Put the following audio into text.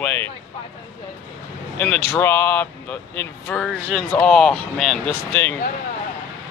Way. And the drop, the inversions, oh man, this thing.